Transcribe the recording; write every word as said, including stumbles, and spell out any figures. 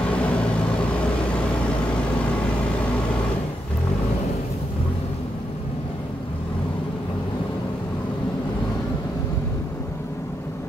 (no speech)